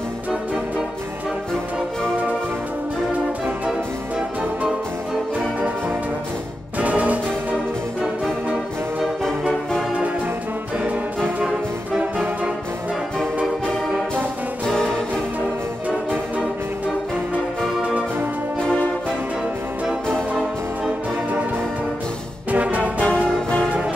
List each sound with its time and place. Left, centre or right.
6.8 s music: right
9.5 s music: centre
11.4 s music: centre
14.7 s music: centre
22.5 s music: right
22.9 s music: left